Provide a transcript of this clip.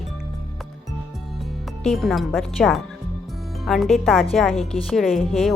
टीप number 4, अंडे ताजे आहे की शिळे हे.